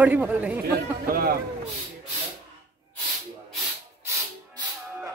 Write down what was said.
थोड़ी बोल रही हूँ।